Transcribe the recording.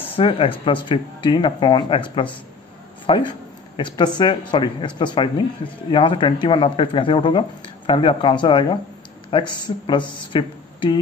X plus 15 upon x plus 5, x plus से sorry x plus 5 नहीं, यहाँ से 21 आपका कैंसिल आउट होगा। फाइनली आपका आंसर आएगा x plus 15।